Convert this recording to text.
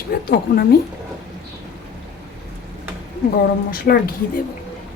তখন আমি গরম মশলার ঘি দেব।